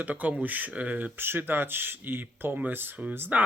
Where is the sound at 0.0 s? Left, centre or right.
Right.